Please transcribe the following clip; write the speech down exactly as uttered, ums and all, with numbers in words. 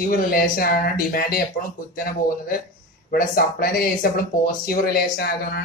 Relation ആണ് demand എപ്പോഴും കുത്തനെ പോകുന്നത്. ഇവിടെ സപ്ലൈന്റെ കേസ് എപ്പോഴും പോസിറ്റീവ് റിലേഷൻ ആയതുകൊണ്ടാണ്.